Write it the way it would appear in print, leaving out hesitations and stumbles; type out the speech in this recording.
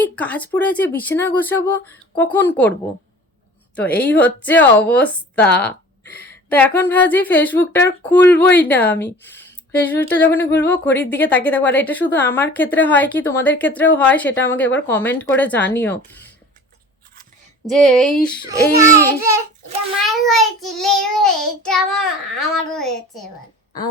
কাজ পড়ে আছে, বিছানা গোছাবো, কখন করব। তো এই হচ্ছে অবস্থা। তো এখন ভাবছি ফেসবুকটা আর খুলবোই না আমি। ফেসবুকটা যখনই খুলবো ঘড়ির দিকে তাকিয়ে থাকবো। আর এটা শুধু আমার ক্ষেত্রে হয় কি তোমাদের ক্ষেত্রেও হয়, সেটা আমাকে একবার কমেন্ট করে জানিও যে এই এই এটা মায়ের হয়েছিল, এটা আমার হয়েছে এবার।